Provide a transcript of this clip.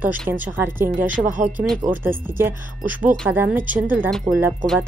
Toshkent shahar kengashi va hokimlik o'rtasidagi ushbu qadamni chin dildan qo'llab-quvvatlaymiz.